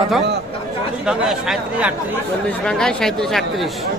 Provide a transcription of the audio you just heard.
কত? 37 38। 40 ভাঙ্গায় 37 38।